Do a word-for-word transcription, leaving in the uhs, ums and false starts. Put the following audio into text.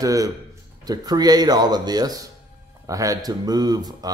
To, to create all of this, I had to move. Uh,